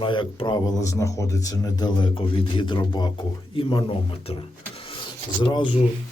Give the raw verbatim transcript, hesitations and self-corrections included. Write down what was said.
Як правило, знаходиться недалеко від гідробаку, і манометр. Зразу.